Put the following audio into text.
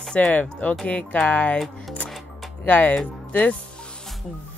Served. Okay, guys, this.